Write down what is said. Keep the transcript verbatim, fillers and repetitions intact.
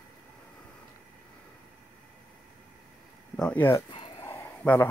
Not yet. About a